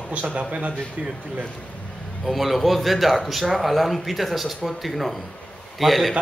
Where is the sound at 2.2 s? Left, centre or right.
Centre.